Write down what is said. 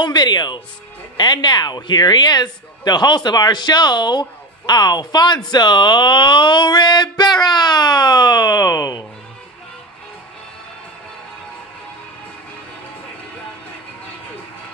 Videos. And now, here he is, the host of our show, Alfonso Ribeiro!